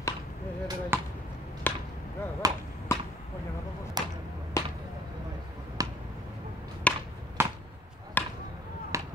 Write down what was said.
Ναι, ναι, ναι. Μπράβο, μπράβο. Όχι, να το πω.